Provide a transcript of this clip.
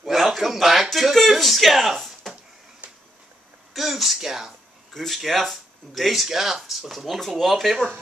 Welcome back to Goofsgaff. Goofsgaff. Goofsgaff. Indeed. Goofsgaff. With the wonderful wallpaper.